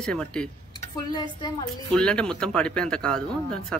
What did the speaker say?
మట్టి ఫుల్ వేస్తే మళ్ళీ ఫుల్ అంటే మొత్తం పడిపోయేంత కాదు, దానికి.